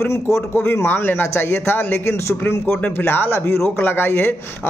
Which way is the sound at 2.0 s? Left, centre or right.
Left.